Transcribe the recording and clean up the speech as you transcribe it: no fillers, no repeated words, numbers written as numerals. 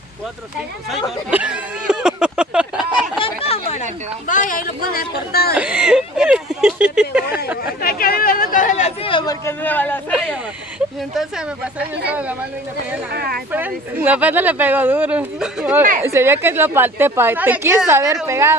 4, 5, 6. Vaya, ahí lo pone de portada. Es que a mí me gusta hacerle así porque me balacea. Y entonces me pasó yo solo la mano y le pegué en la frente. No, pero no le pegó duro. Sería que te quiso haber pegado.